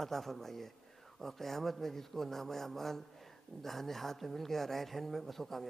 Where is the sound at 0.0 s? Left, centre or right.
Centre.